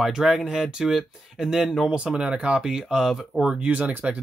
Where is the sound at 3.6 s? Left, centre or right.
Right.